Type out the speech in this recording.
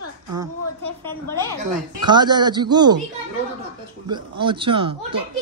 हाँ। वो थे फ्रेंड बड़े। खा जाएगा चीकू। अच्छा तो।